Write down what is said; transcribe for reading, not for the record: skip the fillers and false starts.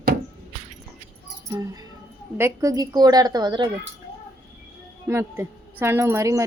ಬೆಕ್ಕು ಗಿಕ್ಕು ಓಡಾಡ್ತಾವ ಅದ್ರಾಗ. ಮತ್ತೆ ಸಣ್ಣ ಮರಿ ಮರಿ.